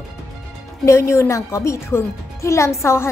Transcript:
Nếu như nàng có bị thương thì làm sao hắn